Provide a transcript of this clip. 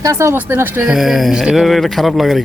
কাঁচা অবস্থায় নষ্ট হয়ে যাচ্ছে। হ্যাঁ, এটা খারাপ লাগার।